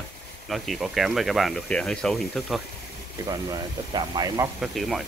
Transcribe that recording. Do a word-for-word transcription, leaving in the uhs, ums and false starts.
Nó chỉ có kém về cái bảng điều khiển hơi xấu hình thức thôi. Chứ còn tất cả máy móc các thứ mọi.